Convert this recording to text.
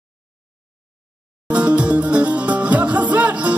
Ya Xizir.